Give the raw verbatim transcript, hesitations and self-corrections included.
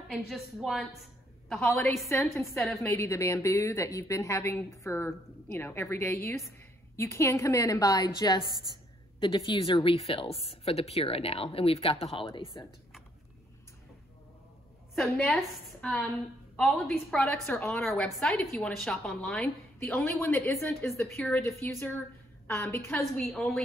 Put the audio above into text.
And just want the holiday scent instead of maybe the bamboo that you've been having for, you know, everyday use, you can come in and buy just the diffuser refills for the Pura now, and we've got the holiday scent. So Nest, um, all of these products are on our website if you wanna shop online. The only one that isn't is the Pura diffuser, um, because we only